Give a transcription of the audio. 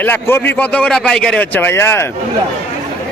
এলা কপি কত করে পাইকারি হচ্ছে ভাইয়া?